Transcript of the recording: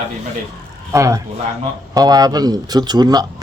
นี่มาเด็ก ตัวล่างเนาะ เพราะว่ามัน 00 เนาะ